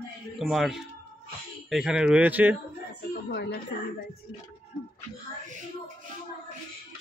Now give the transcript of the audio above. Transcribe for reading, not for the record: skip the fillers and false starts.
তোমার এখানে রয়েছে। ভয় লাগছে।